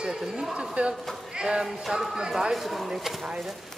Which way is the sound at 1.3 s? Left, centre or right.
Centre.